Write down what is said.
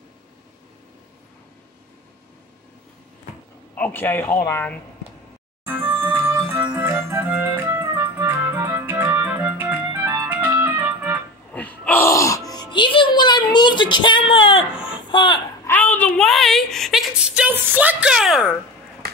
Okay, hold on. Oh, even when I move the camera out of the way, it can still flicker!